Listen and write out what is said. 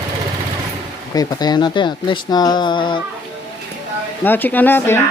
Okay, patayan natin. At least na-check na natin.